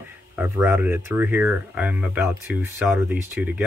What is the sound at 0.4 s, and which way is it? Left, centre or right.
Speech, centre.